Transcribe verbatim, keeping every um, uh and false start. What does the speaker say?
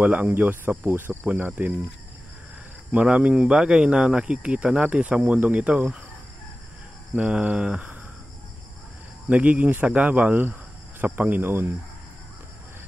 Wala ang Diyos sa puso po natin. Maraming bagay na nakikita natin sa mundong ito na nagiging sagabal sa Panginoon.